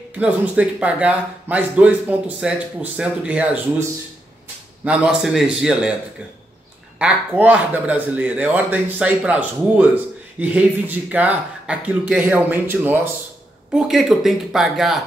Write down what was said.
Que nós vamos ter que pagar mais 2,7% de reajuste na nossa energia elétrica? Acorda, brasileiro, é hora da gente sair para as ruas e reivindicar aquilo que é realmente nosso. Por que que eu tenho que pagar?